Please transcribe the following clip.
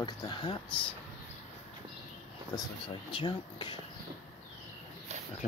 Look at the hats. This looks like junk. Okay.